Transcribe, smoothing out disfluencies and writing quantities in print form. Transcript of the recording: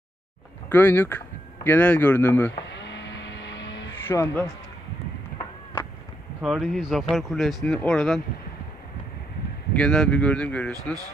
Göynük genel görünümü. Şu anda tarihi Zafer Kulesi'nin oradan genel bir görünüm görüyorsunuz.